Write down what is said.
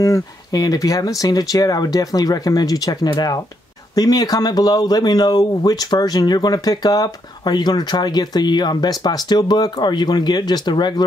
And if you haven't seen it yet, I would definitely recommend you checking it out. Leave me a comment below. Let me know which version you're going to pick up. Are you going to try to get the Best Buy Steelbook? Or are you going to get just the regular